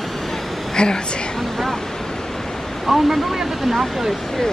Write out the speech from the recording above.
I don't see it. On the rock. Oh, remember we have the binoculars too.